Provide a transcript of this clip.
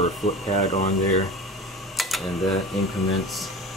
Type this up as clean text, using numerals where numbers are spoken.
Foot pad on there, and that increments.